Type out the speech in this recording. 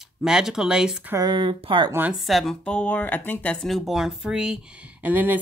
Magical Lace Curve Part 174. I think that's Newborn Free. And then it